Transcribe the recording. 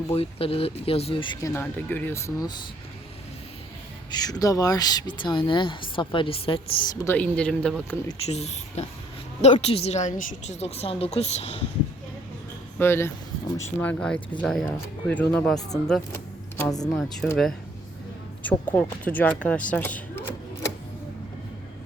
Boyutları yazıyor şu kenarda, görüyorsunuz. Şurada var bir tane safari set. Bu da indirimde, bakın 300 400 liraymış, 399. Böyle. Ama şunlar gayet güzel ya. Kuyruğuna bastığında ağzını açıyor ve çok korkutucu arkadaşlar.